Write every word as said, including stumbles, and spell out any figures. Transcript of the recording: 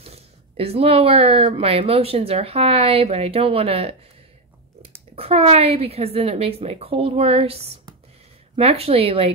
is lower, my emotions are high, but I don't want to cry because then it makes my cold worse. I'm actually like